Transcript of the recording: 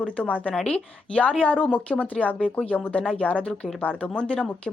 ಕುರಿತು ಮಾತನಾಡಿ, ಯಾರ್ಯಾರು ಮುಖ್ಯಮಂತ್ರಿ ಆಗಬೇಕು ಎಂಬುದನ್ನ ಯಾರಾದರೂ ಕೇಳಬಾರದು. ಮುಂದಿನ ಮುಖ್ಯಮಂತ್ರಿ.